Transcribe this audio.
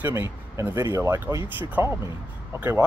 To me in the video, like, oh, you should call me. Okay, well,